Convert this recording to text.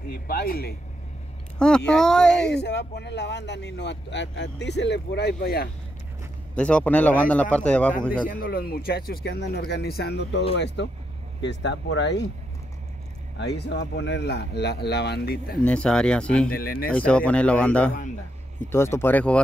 Y baile. Y por ahí se va a poner la banda, Nino. Atícele por ahí para allá. Ahí se va a poner la banda en la parte de abajo. Están diciendo los muchachos que andan organizando todo esto, que está por ahí. Ahí se va a poner la bandita. En esa área, sí. Ándele, en ahí se va a poner la banda. Y todo esto parejo va.